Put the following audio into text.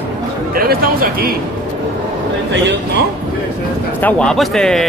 Creo que estamos aquí. 32, ¿no? Está guapo este.